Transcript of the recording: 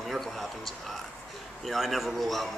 A miracle happens. I never rule out.